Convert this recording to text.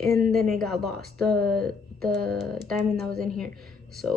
And then it got lost, the diamond that was in here. So.